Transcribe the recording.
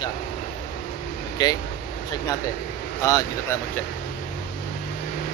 Okay? Check natin. Dito tayo mag-check.